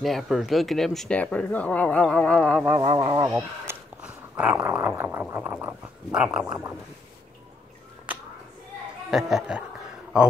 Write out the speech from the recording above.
Snappers, look at them snappers. Oh.